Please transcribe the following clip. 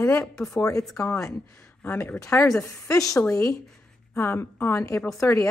Get it before it's gone. It retires officially on April 30th.